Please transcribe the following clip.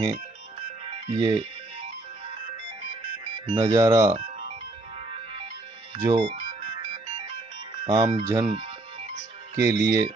हैं ये नज़ारा जो आम जन के लिए।